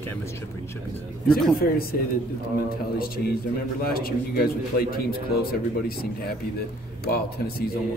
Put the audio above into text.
Can't miss Chippy said. Is it fair to say that the mentality's changed? I remember last year when you guys would play teams close, everybody seemed happy that, wow, Tennessee's almost